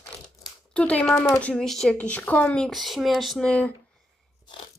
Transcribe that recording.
Tutaj mamy oczywiście jakiś komiks śmieszny.